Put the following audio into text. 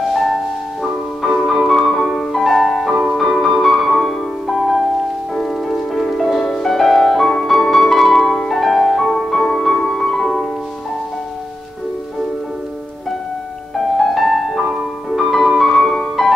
(no speech)